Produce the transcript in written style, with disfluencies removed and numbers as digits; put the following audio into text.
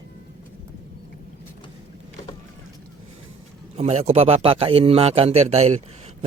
Mamaya ko pa papakain mga kanter dahil.